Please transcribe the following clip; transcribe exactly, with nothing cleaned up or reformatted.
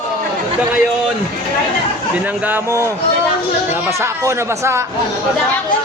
Ito ngayon, binangga mo. Nabasa ako, nabasa.